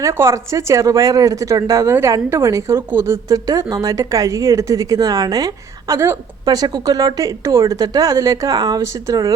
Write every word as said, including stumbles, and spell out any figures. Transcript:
കുറച്ച് ചെറുപയർ എടുത്തിട്ടുണ്ട്. അത് രണ്ട് മണിക്കൂർ കുതിർത്തിട്ട് നന്നായിട്ട് കഴുകി എടുത്തിരിക്കുന്നതാണ്. അത് പ്രഷർ കുക്കറിലോട്ട് ഇട്ട് കൊടുത്തിട്ട് അതിലേക്ക് ആവശ്യത്തിനുള്ള